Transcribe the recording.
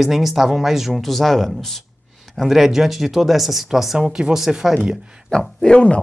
Nem estavam mais juntos há anos. André, diante de toda essa situação, o que você faria? Não, eu não.